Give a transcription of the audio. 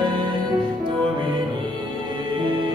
Domini.